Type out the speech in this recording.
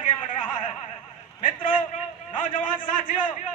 आगे बढ़ रहा है। मित्रों, नौजवान साथियों,